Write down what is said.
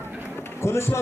Konuşma.